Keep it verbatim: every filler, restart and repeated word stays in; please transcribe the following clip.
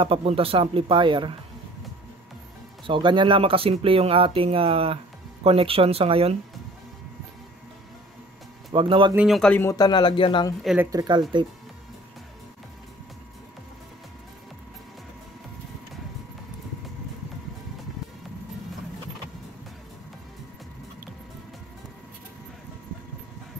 Papunta sa amplifier. So ganyan lamang kasimple yung ating uh, connection sa ngayon. Wag na wag ninyong kalimutan na lagyan ng electrical tape.